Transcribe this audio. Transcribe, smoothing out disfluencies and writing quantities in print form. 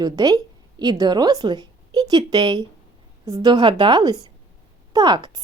Людей і дорослих, і дітей. Здогадались? Так,